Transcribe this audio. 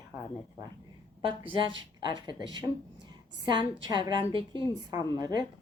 İhanet var. Bak güzel arkadaşım, sen çevrendeki insanları